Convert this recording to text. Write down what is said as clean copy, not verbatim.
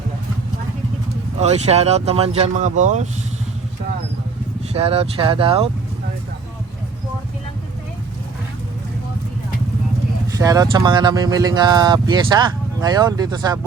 Oh, shout out naman dyan, mga boss. Shout out, shout out. 40 lang to, te. 40 lang. Shout out sa mga namimiling pyesa ngayon dito sa